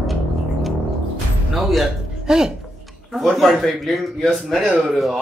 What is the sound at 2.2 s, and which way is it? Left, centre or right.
Speech, centre.